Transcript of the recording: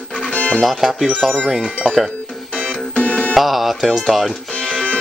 I'm not happy without a ring. Okay. Ah, Tails died.